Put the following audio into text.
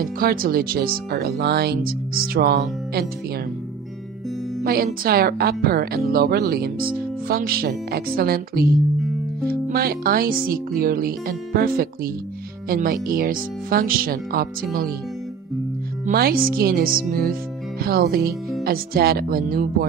And cartilages are aligned, strong, and firm. My entire upper and lower limbs function excellently. My eyes see clearly and perfectly, and my ears function optimally. My skin is smooth, healthy as that of a newborn.